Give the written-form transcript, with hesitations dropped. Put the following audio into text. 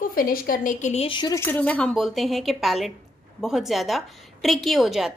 को फिनिश करने के लिए शुरू शुरू में हम बोलते हैं कि पैलेट बहुत ज़्यादा ट्रिकी हो जाता।